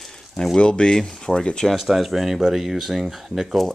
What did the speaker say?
I will be, before I get chastised by anybody, using nickel